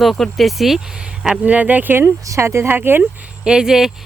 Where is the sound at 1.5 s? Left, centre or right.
Right.